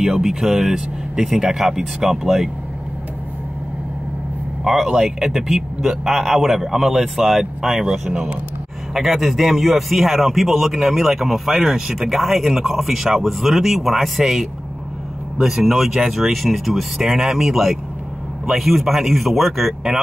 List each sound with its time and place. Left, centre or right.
0.0 s speech: centre
4.8 s speech: centre
7.7 s speech: centre